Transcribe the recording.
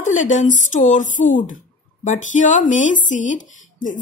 Cotyledons store food, but here maize seed,